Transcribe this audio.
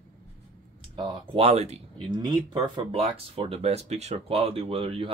Quality. You need perfect blacks for the best picture quality, whether you